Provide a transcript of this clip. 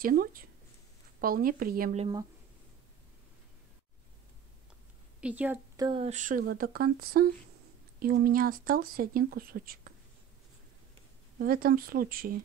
Тянуть вполне приемлемо. Я дошила до конца, и у меня остался один кусочек. В этом случае.